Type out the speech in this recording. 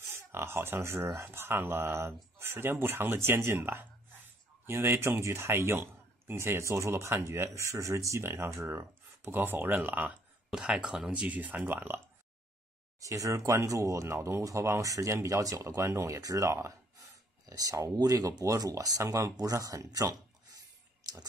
啊，好像是判了时间不长的监禁吧，因为证据太硬，并且也做出了判决，事实基本上是不可否认了啊，不太可能继续反转了。其实关注脑洞乌托邦时间比较久的观众也知道啊，小屋这个博主啊，三观不是很正。